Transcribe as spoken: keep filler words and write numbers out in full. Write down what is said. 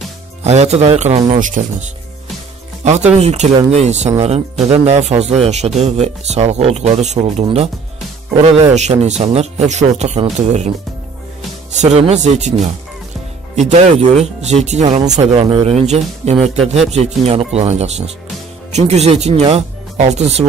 Hayata Dair kanalına hoş geldiniz. Akdeniz ülkelerinde insanların neden daha fazla yaşadığı ve sağlıklı oldukları sorulduğunda orada yaşayan insanlar hep şu ortak yanıtı verir. Sırrımız zeytinyağı. İddia ediyoruz, zeytinyağının faydalarını öğrenince yemeklerde hep zeytinyağını kullanacaksınız. Çünkü zeytinyağı altın sıvı.